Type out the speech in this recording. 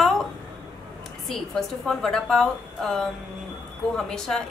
See, first of all, vada pav को हमेशा